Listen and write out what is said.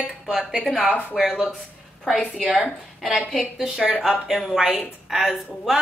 But thick enough where it looks pricier. And I picked the shirt up in white as well.